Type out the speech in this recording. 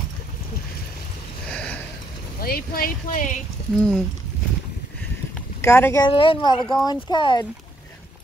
Play, play, play. Gotta get it in while the going's good.